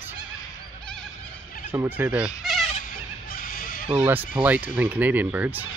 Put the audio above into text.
Some would say they're a little less polite than Canadian birds.